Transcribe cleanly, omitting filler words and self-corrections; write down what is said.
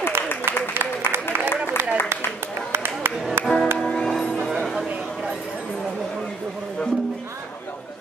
Traigo una pulsera de. Ok, gracias.